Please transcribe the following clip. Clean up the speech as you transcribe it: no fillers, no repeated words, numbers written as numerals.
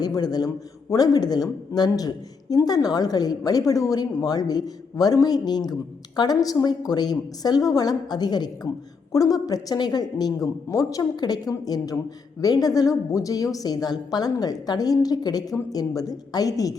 வழிபடுதலும் உணவிடுதலும் நன்று. இந்த நாள்களில் வழிபடுவோரின் வாழ்வில் வறுமை நீங்கும், கடன் சுமை குறையும், செல்வ வளம் அதிகரிக்கும், குடும்ப பிரச்சனைகள் நீங்கும், மோட்சம் கிடைக்கும் என்றும் வேண்டுதலோ பூஜையோ செய்தால் பலன்கள் தடையின்றி கிடைக்கும் என்பது ஐதீகம்.